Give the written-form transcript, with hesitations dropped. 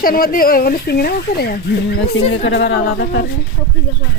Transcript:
মধ্যে ওই চিংড়ি মাছ রে। ওই চিংড়ি করে আবার আলাদা করবে।